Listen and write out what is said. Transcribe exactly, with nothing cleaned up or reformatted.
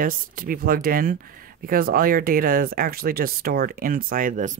This to be plugged in because all your data is actually just stored inside this.